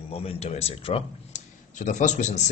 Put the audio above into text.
Momentum, etc. So the first question.